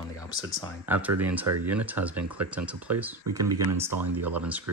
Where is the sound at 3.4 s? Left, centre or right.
Right.